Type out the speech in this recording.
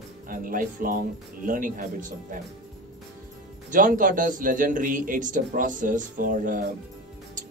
and lifelong learning habits of them. John Kotter's legendary 8-step process for